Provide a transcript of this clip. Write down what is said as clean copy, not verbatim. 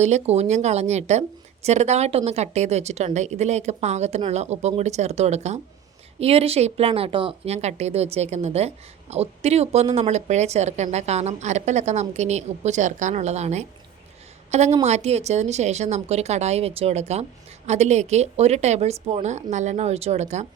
ഇതിൽ കൂഞ്ഞം കളഞ്ഞിട്ട് ചെറുതായിട്ടൊന്ന് കട്ട് ചെയ്ത് വെച്ചിട്ടുണ്ട്. ഇതിലേക്ക് പാകത്തിനുള്ള ഉപ്പും കൂടി ചേർത്ത് കൊടുക്കാം. ഈ ഒരു ഷേപ്പിലാണ് കേട്ടോ ഞാൻ കട്ട് ചെയ്ത് വെച്ചേക്കുന്നത്. ഒത്തിരി ഉപ്പൊന്നും നമ്മളിപ്പോഴേ ചേർക്കണ്ട, കാരണം അരപ്പിലൊക്കെ നമുക്കിനി ഉപ്പ് ചേർക്കാനുള്ളതാണ്. അതങ്ങ് മാറ്റി വെച്ചതിന് ശേഷം നമുക്കൊരു കടായി വെച്ച് കൊടുക്കാം. അതിലേക്ക് 1 ടേബിൾ സ്പൂണ് നല്ലെണ്ണ ഒഴിച്ചു കൊടുക്കാം.